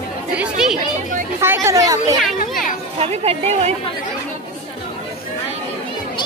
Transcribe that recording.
सृष्टि हाय करो यहाँ पे। Happy birthday boy.